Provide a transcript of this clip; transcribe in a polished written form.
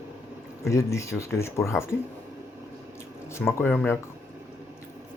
Jedliście już kiedyś purchawki? Smakują jak